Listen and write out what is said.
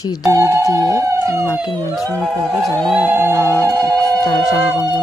সিঁদুর দিয়ে মাকে নিমন্ত্রণ করবে যেন মা তার সাঙ্গপাঙ্গ।